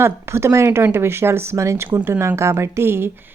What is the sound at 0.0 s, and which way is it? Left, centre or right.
A woman's voice, right.